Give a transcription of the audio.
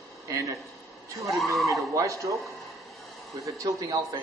And a 200 millimeter Y stroke with a tilting alpha.